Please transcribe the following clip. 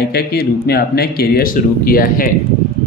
के रूप में अपना करियर शुरू किया है।